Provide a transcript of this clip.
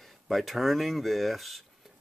By turning this,